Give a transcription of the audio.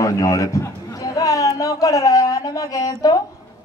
Onyorete. Inche nokorera yane mageto.